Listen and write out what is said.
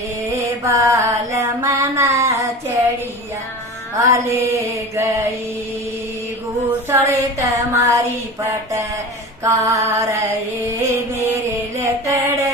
बाल मना चढ़िया ले गई गुसड़े तुम्हारी फटकार मेरे लकड़।